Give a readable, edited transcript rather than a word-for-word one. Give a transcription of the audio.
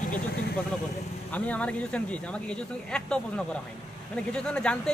Graduation প্রশ্ন করবে। আমি আমার গ্র্যাজুয়েশন দিয়েছি, আমাকে গ্র্যাজুয়েশন একটাও প্রশ্ন করা হয়নি, মানে গ্র্যাজুয়েশনে জানতে।